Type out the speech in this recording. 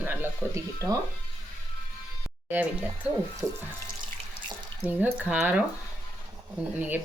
நல்லா கொதிக்கிட்டோம். தேவைக்கேற்ற உப்பு. நீங்கள் காரம் நீங்கள்.